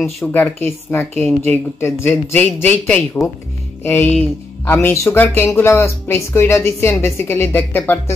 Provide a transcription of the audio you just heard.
Sugar case না কেন, যেইটাই হোক, এই আমি সুগার কেনগুলো প্লেস কইরা দিছি। এন্ড বেসিক্যালি দেখতে পারতেছো।